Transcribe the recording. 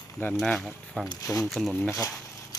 ด้านหน้าฝั่งตรงถนนนะครับ